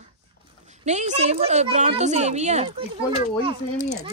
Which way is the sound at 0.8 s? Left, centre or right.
Right.